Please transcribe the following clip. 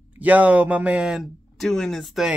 Yo, my man doing his thing.